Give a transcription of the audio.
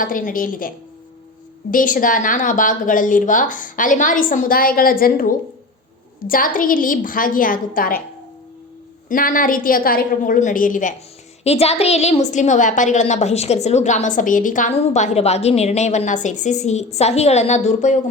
ಜಾತ್ರೆ ನಡೆಯಲಿದೆ. ದೇಶದ ನಾನಾ ಭಾಗಗಳಲ್ಲಿರುವ ಅಲೆಮಾರಿ ಸಮುದಾಯಗಳ ಜನರು ಜಾತ್ರೆಯಲ್ಲಿ ಭಾಗಿಯಾಗುತ್ತಾರೆ. ನಾನಾ ರೀತಿಯ ಕಾರ್ಯಕ್ರಮಗಳು ನಡೆಯಲಿವೆ. ಈ ಜಾತ್ರೆಯಲ್ಲಿ ಮುಸ್ಲಿಂ ವ್ಯಾಪಾರಿಗಳನ್ನು ಬಹಿಷ್ಕರಿಸಲು ಗ್ರಾಮ ಸಭೆಯಲ್ಲಿ ಕಾನೂನು ಬಾಹಿರವಾಗಿ ನಿರ್ಣಯವನ್ನು ಸೇರಿಸಿ ಸಹಿಗಳನ್ನು ದುರುಪಯೋಗ.